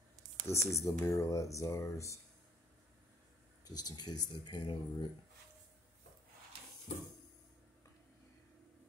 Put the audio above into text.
This is the mural at Czars, just in case they paint over it.